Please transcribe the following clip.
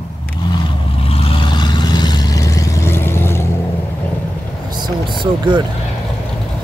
That sounds so good.